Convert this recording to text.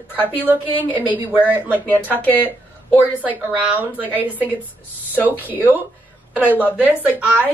Preppy looking and maybe wear it in like Nantucket or just like around. Like I just think it's so cute and I love this. Like I